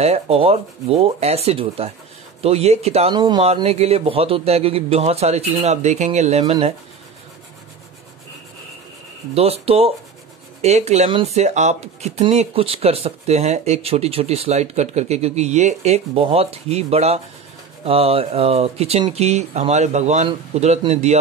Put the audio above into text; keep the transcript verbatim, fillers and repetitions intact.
है और वो एसिड होता है। तो ये कीटाणु मारने के लिए बहुत होते हैं, क्योंकि बहुत सारी चीज़ों में आप देखेंगे लेमन है। दोस्तों, एक लेमन से आप कितनी कुछ कर सकते हैं एक छोटी छोटी स्लाइड कट करके, क्योंकि ये एक बहुत ही बड़ा आ, आ, किचन की हमारे भगवान कुदरत ने दिया।